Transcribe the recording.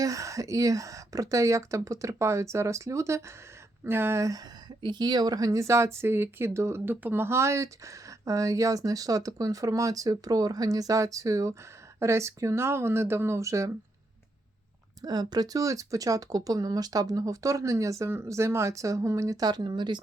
І про те, як там потерпають зараз люди. Є організації, які допомагають. Я знайшла таку інформацію про організацію Rescue Now. Вони давно вже працюють з початку повномасштабного вторгнення, займаються гуманітарними.